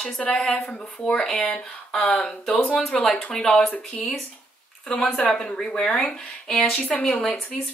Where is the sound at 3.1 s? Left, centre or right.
Centre.